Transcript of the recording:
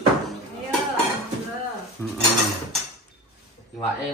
Ayo, monggo. Heeh. Iwake.